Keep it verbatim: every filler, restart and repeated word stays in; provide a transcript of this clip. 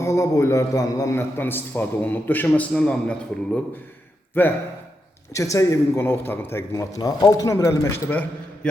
Bahalı boylardan, laminatdan istifadə olunub, döşəməsinə laminat vurulub və keçək evin qonaq otağının təqdimatına. altı nömrəli məktəbə.